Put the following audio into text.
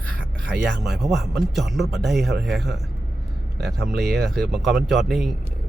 ขายยากหน่อยเพราะว่ามันจอดรถบ่ได้ครับแท้ นะทำเลก็คือเมื่อก่อนมันจอดนี่